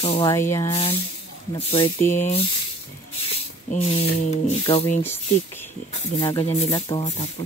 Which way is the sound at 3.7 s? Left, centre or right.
Left.